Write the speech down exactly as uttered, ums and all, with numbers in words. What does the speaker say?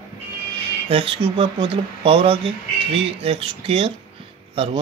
X cube का मतलब power आ गई three x square और।